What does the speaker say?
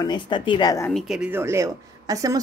Con esta tirada, mi querido Leo. Hacemos